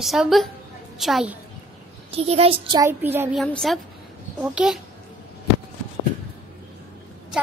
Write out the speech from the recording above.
सब चाय, ठीक है गाइस, चाय पी रहे अभी हम सब। ओके।